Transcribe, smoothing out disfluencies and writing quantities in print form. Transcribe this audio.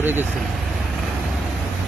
গেছেন।